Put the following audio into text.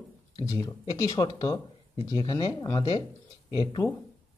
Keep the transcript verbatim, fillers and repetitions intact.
zero. একই শর্ত, যেখানে আমাদের এ টু।